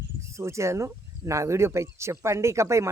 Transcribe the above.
సూచనలు నా వీడియోపై చెప్పండి. ఇకపై.